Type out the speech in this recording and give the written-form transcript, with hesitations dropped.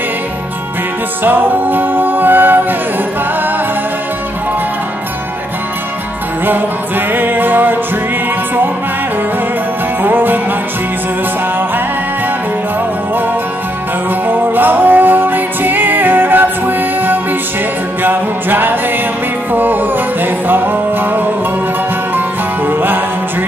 To bid this old world goodbye. For up there our dreams won't matter, for with my Jesus I'll have it all. No more lonely teardrops will be shed, for God will dry them before they fall. Well, I'm dreaming.